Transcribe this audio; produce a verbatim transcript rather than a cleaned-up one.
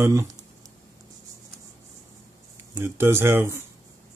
It does have